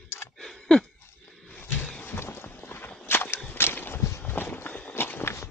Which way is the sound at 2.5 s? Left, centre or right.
Left.